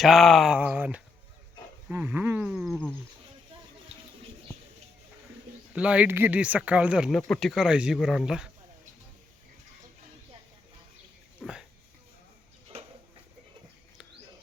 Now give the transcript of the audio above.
छान. लाईट गेली सकाळ धरणं, कुट्टी करायची गुरांना.